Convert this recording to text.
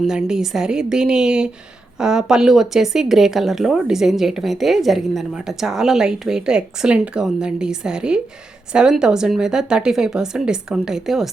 ఉందండి ఈ శారీ. దీని పళ్ళు వచ్చేసి గ్రే కలర్లో డిజైన్ చేయటం అయితే జరిగిందనమాట. చాలా లైట్ వెయిట్, ఎక్సలెంట్గా ఉందండి ఈ శారీ. 7000 మీద 35% డిస్కౌంట్ అయితే వస్తుంది.